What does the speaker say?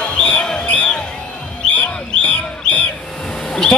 Ich